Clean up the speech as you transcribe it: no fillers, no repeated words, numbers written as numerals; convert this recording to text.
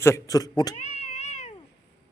चल चल, उठ.